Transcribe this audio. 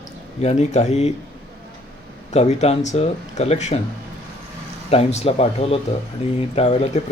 यांनी काही कवितांचं कलेक्शन टाइम्सला पाठवलं होतं आणि त्यावेळेला ते.